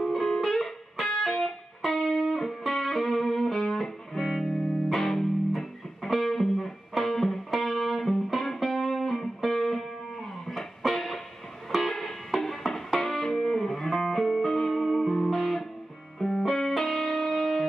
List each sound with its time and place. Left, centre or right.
0.0 s music: centre
4.6 s music: left
4.8 s music: centre
16.2 s music: left
16.5 s music: centre